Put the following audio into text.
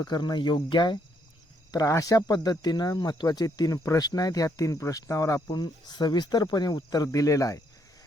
करणं योग्य आहे? तर अशा पद्धतीनं महत्त्वाचे तीन प्रश्न आहेत. ह्या तीन प्रश्नावर आपण सविस्तरपणे उत्तर दिलेलं आहे.